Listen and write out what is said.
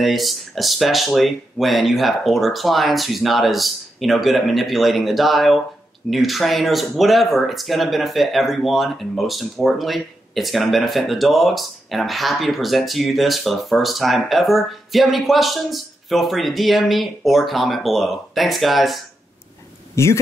This, especially when you have older clients who's not as, good at manipulating the dial, new trainers, whatever. It's going to benefit everyone, and most importantly, it's going to benefit the dogs, and I'm happy to present to you this for the first time ever. If you have any questions, feel free to DM me or comment below. Thanks, guys. You can